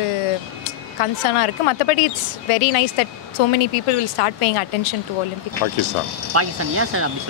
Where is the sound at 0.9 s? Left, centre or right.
Left.